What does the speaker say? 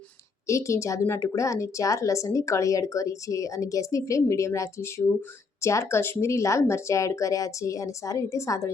1 inch આદુના ટુકડા અને 4 લસણની કળી એડ કરી છે અને ગેસની ફ્લેમ મીડિયમ રાખીશું. 4 કશ્મીરી લાલ મરચાં એડ કર્યા છે અને સારી રીતે સાંતળી.